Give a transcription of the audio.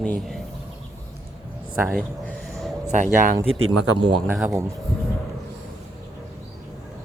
นี่ สายยางที่ติดมากับหมวกนะครับผม